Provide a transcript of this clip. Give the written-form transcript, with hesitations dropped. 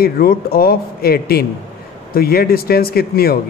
Root of 18, तो ये distance कितनी होगी?